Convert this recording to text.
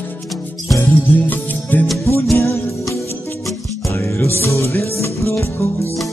Verde de empuñar aerosoles rojos.